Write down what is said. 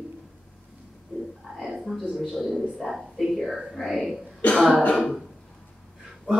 It's not just racial identity, it's that figure, right? Well,